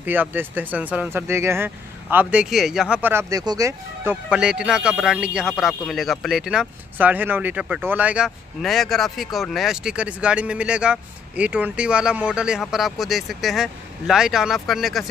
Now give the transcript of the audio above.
भी आप देखते हैं सेंसर वेंसर दिए गए हैं। आप देखिए यहाँ पर आप देखोगे तो प्लेटिना का ब्रांडिंग यहाँ पर आपको मिलेगा। Platina 9.5 litre petrol आएगा, नया ग्राफिक और नया स्टिकर इस गाड़ी में मिलेगा। E20 वाला मॉडल यहाँ पर आपको देख सकते हैं। Light on off करने का।